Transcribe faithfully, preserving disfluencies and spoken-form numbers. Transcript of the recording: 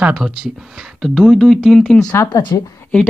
সাত হচ্ছে। তো দুই দুই তিন তিন সাত আছে, এইটা।